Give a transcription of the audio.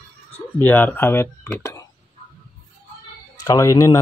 Biar awet gitu. Kalau ini.